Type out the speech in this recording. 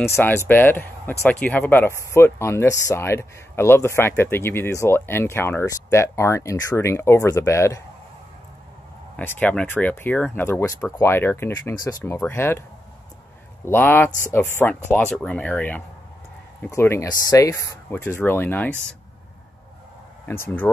Size bed. Looks like you have about a foot on this side. I love the fact that they give you these little end counters that aren't intruding over the bed. Nice cabinetry up here. Another WhisperQuiet air conditioning system overhead. Lots of front closet room area, including a safe, which is really nice, and some drawers.